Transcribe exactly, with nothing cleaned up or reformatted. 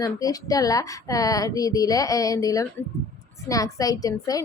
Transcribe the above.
നമുക്ക് ഇഷ്ടമുള്ള രീതിയിൽ എന്തെങ്കിലും സ്നാക്സ് ഐറ്റംസ്.